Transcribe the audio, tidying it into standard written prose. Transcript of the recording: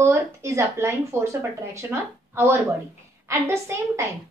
Earth is applying force of attraction on our body. At the same time,